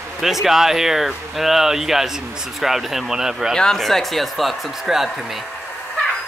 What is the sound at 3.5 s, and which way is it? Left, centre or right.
Speech, centre.